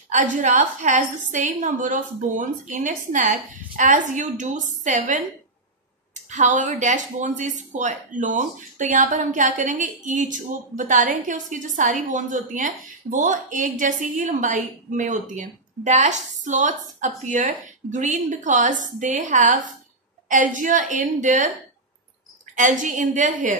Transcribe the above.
A giraffe has the same number of bones in its neck as you do, 7. However, dash bones is quite long. तो यहाँ पर हम क्या करेंगे, each वो बता रहे हैं कि उसकी जो सारी बोन्स होती हैं वो एक जैसी ही लंबाई में होती हैं। Dash sloths appear green because they have algae in their hair.